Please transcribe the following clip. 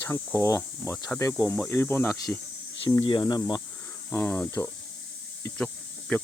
창고, 뭐 차대고, 뭐 일본 낚시, 심지어는 뭐 저 이쪽 벽.